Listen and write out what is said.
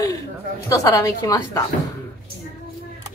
一皿目来ました。